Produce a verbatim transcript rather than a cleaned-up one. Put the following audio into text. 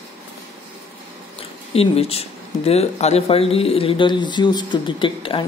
in which the R F I D reader is used to detect and